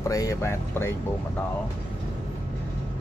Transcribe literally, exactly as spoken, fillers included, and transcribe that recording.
ប្រេងបាទប្រេងបូមមកដល់។